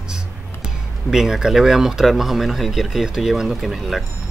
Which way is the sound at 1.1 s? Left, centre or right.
Centre.